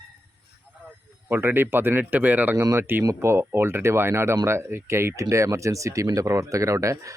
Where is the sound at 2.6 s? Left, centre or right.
Right.